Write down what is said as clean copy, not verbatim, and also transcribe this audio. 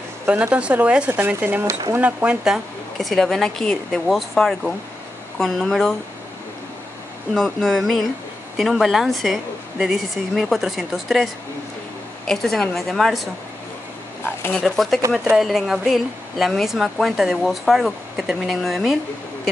Pero no tan solo eso, también tenemos una cuenta que si la ven aquí de Wells Fargo con el número 9000, tiene un balance de 16,403. Esto es en el mes de marzo. En el reporte que me trae él en abril, la misma cuenta de Wells Fargo que termina en 9000 tiene